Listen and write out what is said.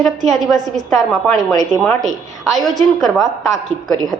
ઝડપથી આદિવાસી વિસ્તારમાં પાણી મળે તે માટે આયોજન કરવા તાકીદ કરી હતી.